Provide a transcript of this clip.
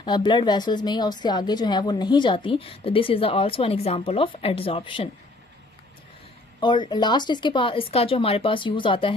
Blood vessels में या उसके आगे जो है वो नहीं जाती। तो this is also an example of adsorption. और लास्ट इसके पास इसका जो हमारे पास यूज आता है।